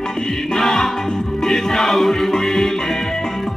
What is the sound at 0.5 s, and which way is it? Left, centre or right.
Music, centre.